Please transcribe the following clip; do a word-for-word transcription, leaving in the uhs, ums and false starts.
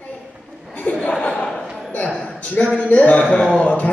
ちなみにね、はいはい。このキャ